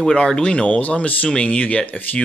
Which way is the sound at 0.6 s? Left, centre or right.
Left.